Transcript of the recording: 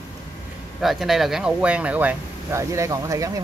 Rồi trên đây là gắn ổ quang này các bạn. Rồi dưới đây còn có thể gắn thêm.